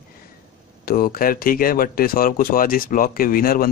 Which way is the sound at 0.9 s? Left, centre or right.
Left.